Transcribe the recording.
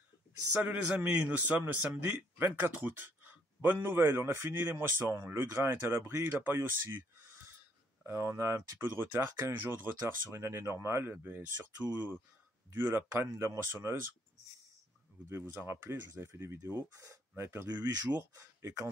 Salut les amis, nous sommes le samedi 24 août. Bonne nouvelle, on a fini les moissons. Le grain est à l'abri, la paille aussi. On a un petit peu de retard, 15 jours de retard sur une année normale, mais surtout dû à la panne de la moissonneuse. Vous devez vous en rappeler, je vous avais fait des vidéos. On avait perdu 8 jours et quand